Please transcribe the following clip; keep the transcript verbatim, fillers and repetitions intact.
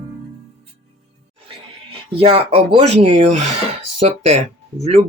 Я обожнюю соте в.